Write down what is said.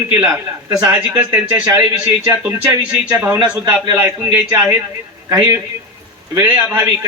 केला तर साहजिकच त्यांच्या शाळेविषयीच्या, तुमच्याविषयीच्या भावना सुद्धा आपल्याला ऐकून घ्यायच्या आहेत. काही वेळेअभावी.